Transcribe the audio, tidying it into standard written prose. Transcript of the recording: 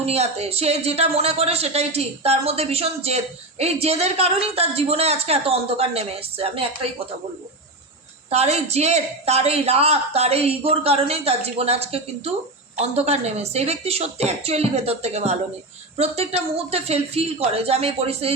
দুনিয়াতে। সে যেটা মনে করে সেটাই ঠিক, তার মধ্যে ভীষণ জেদ। এই জেদের কারণেই তার জীবনে আজকে এত অন্ধকার নেমে এসছে। আমি একটাই কথা বলবো, তার এই জেদ, তার এই রাগ, তার এই ইগোর কারণেই তার জীবনে আজকে কিন্তু অন্ধকার নেমে এসেছে। এই ব্যক্তি সত্যি অ্যাকচুয়ালি ভেতর থেকে ভালো নেই। প্রত্যেকটা মুহূর্তে ফিল করে যে আমি এই পরিস্থিতি।